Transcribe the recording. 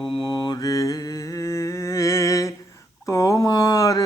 মোরে তোমার।